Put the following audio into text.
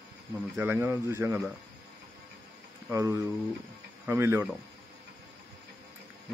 మనం తెలంగాణ చూసాం కదా, వారు హామీలు ఇవ్వడం.